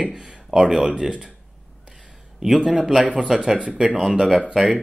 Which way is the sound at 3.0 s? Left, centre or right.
Right.